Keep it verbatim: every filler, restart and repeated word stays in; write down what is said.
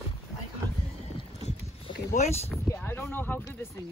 I got it. Okay, boys. Yeah, I don't know how good this thing is.